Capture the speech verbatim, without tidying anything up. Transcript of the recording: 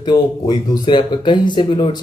हो, कोई दूसरे ऐप का, कहीं से भी लो।